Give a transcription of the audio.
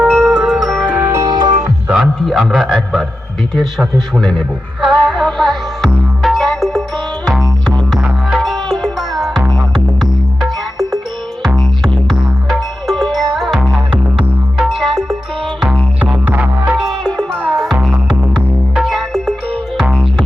গানটি আমরা একবার বিটের সাথে শুনে নেব। আমার জানতে ইচ্ছে করে মা, জানতে ইচ্ছে করে আমার, জানতে ইচ্ছে করে মা, জানতে ইচ্ছে।